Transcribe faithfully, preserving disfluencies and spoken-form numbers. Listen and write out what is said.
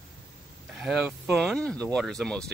Have fun. The water's almost